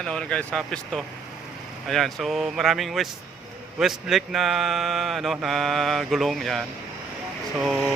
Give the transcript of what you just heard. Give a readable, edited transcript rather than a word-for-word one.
Ano guys, sa pisto. Ayan, so maraming Westlake na ano na gulong yan. So